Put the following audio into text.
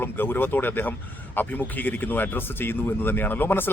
ഗൗരവത്തോടെ അദ്ദേഹം അഭിമുഖീകരിക്കുന്നു, അഡ്രസ്സ് ചെയ്യുന്നു എന്ന് തന്നെയാണല്ലോ.